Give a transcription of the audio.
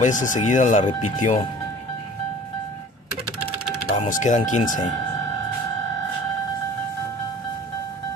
Veces seguidas la repitió. Vamos, quedan 15.